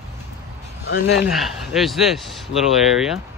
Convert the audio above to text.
And then there's this little area.